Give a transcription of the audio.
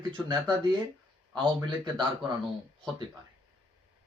কিছু নেতা দিয়ে আওয়ামী লীগকে দাঁড় করানো হতে পারে।